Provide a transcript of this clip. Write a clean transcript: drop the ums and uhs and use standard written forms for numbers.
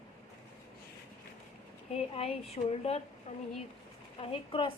हे आहे शोल्डर आणि ही आहे क्रॉस.